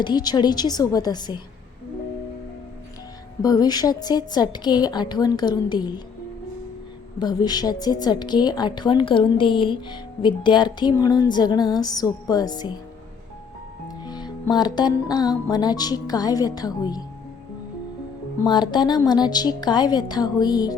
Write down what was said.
कधी छडीची सोबत असे. भविष्याचे चटके आठवण करून देईल. भविष्याचे चटके आठवण करून देईल. विद्यार्थी म्हणून जगणं सोपं असे. मारताना मनाची काय व्यथा होई. मारताना मनाची काय व्यथा होई.